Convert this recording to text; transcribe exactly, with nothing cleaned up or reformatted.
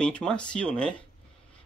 Pente macio, né?